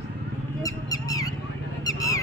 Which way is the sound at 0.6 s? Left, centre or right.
Centre.